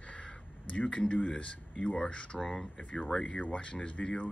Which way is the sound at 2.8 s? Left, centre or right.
Left.